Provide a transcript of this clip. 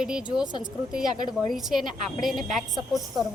જો સંસ્કૃતિ આગળ વળી છે અને આપણે એને બેક સપોર્ટ કરવો.